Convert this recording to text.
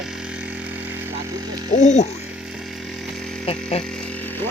อู้